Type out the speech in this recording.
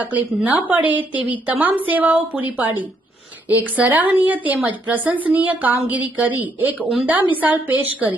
તકલીફ ન પડે તેવી તમામ સેવાઓ પૂરી પાડી એક સરાહનીય તેમજ પ્રશંસનીય કામગીરી કરી એક ઉમદા મિસાલ પેશ કરી.